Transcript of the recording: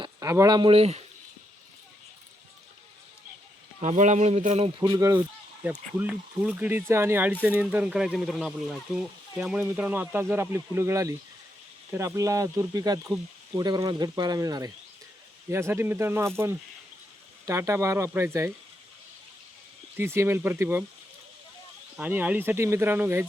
आभाळामुळे मित्रांनो फुलगळ होते. त्या फुलकिडीचं आणि आळीचं नियंत्रण करायचं मित्रांनो आपल्याला. किंवा त्यामुळे मित्रांनो आता जर आपली फुलं गळाली तर आपल्याला तूर पिकात खूप मोठ्या प्रमाणात घट पाहायला मिळणार आहे. यासाठी मित्रांनो आपण टाटा बहार वापरायचा आहे 30 ml प्रतिपंप. आणि आळीसाठी मित्रांनो घ्यायचं.